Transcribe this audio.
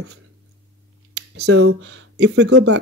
So if we go back